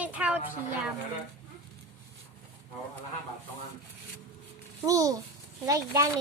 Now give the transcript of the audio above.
เท่าเทียม เอาอันละ5 บาทสองอัน นี่ แล้วอีกด้านหนึ่ง